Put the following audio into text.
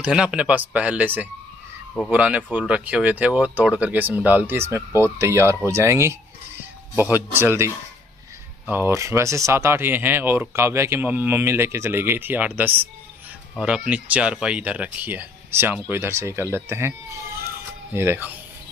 थे ना अपने पास पहले से, वो पुराने फूल रखे हुए थे, वो तोड़ करके इसमें डाल दी, इसमें पौध तैयार हो जाएंगी बहुत जल्दी। और वैसे 7-8 ये हैं, और काव्या की मम्मी लेके चली गई थी 8-10, और अपनी चारपाई इधर रखी है, शाम को इधर से ही कर लेते हैं। ये देखो।